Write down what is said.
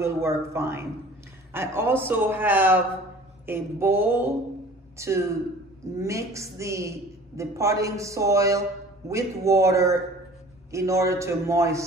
Will work fine. I also have a bowl to mix the potting soil with water in order to